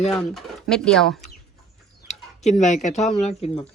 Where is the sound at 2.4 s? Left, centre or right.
Left.